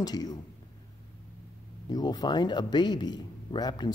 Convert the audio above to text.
To you. You will find a baby wrapped in